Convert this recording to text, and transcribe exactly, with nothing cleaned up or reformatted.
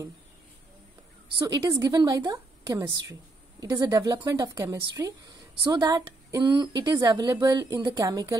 So it is given by the chemistry. It is a development of chemistry, so that in it is available in the chemical.